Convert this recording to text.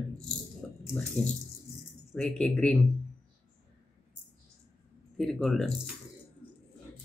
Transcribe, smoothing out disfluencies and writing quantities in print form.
बाकी एक ये ग्रीन, फिर गोल्डन।